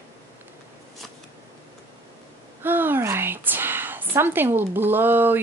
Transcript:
All right, something will blow